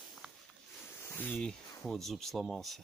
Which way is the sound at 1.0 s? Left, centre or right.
Left.